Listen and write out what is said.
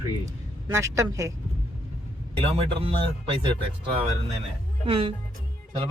നഷ്ടം ഹേ. കിലോമീറ്ററിന് പൈസ കിട്ടും എക്സ്ട്രാ വരുന്നതിന്. ചിലപ്പോ.